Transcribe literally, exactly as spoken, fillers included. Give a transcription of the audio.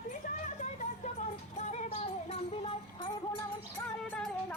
বিষয় ত্যায্য করে দাঁড়ে দাঁড়ে নাম বিলায়, হায় ভোলা মন, দাঁড়ে দাঁড়ে।